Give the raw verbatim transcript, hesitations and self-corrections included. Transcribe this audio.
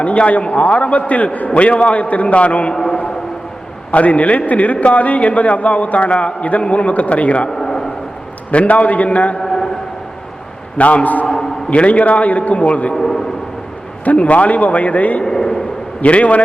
அநியாயம் ஆரம்பத்தில் உயர்வாக தெரிந்தாலும் அது நிலைத்து நிற்காது என்பதை அல்லாஹ் தாலா இதன் மூலம் நமக்கு தருகிறான். ரெண்டாவது என்ன? நாம் இளைஞராக இருக்கும்பொழுது தன் வாலிப வயதை இறைவனுக்கு.